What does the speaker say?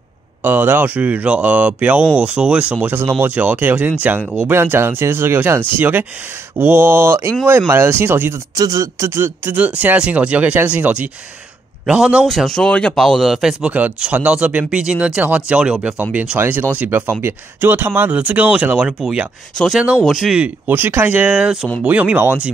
大家好，我是宇宙。不要问我说为什么我消失那么久，OK？我先讲，我不想讲这件事，我现在很气，OK？我因为买了新手机，这只现在新手机，OK？现在是新手机。然后呢，我想说要把我的 Facebook 传到这边，毕竟呢，这样的话交流比较方便，传一些东西比较方便。结果他妈的，这跟我想的完全不一样。首先呢，我去看一些什么，我有密码忘记。